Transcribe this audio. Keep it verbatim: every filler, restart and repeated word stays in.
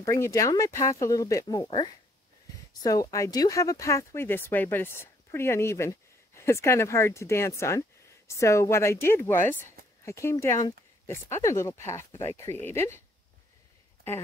Bring you down my path a little bit more. So I do have a pathway this way, but it's pretty uneven. It's kind of hard to dance on. So what I did was I came down this other little path that I created. And